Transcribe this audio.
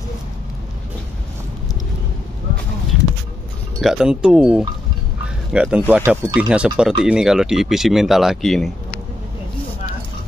Nggak tentu ada putihnya seperti ini kalau di IBC Menta lagi ini.